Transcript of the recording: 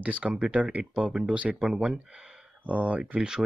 This computer, it for Windows 8.1, it will show.